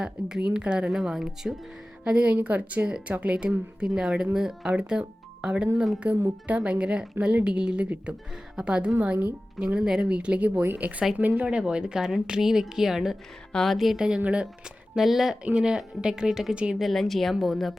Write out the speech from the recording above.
Green colour തന്നെ വാങ്ങിച്ചു. അത് കഴിഞ്ഞ് കുറച്ച് ചോക്ലേറ്റും പിന്നെ അവിടെ നിന്ന് നമുക്ക് മുട്ട ഭയങ്കര നല്ല ഡീലിൽ കിട്ടും. അപ്പോൾ അതും വാങ്ങി ഞങ്ങൾ നേരെ വീട്ടിലേക്ക് പോയി. എക്സൈറ്റ്മെൻറ്റിലൂടെ പോയത്, കാരണം ട്രീ വെക്കുകയാണ്. ആദ്യമായിട്ടാണ് ഞങ്ങൾ നല്ല ഇങ്ങനെ ഡെക്കറേറ്റൊക്കെ ചെയ്തെല്ലാം ചെയ്യാൻ പോകുന്നത്.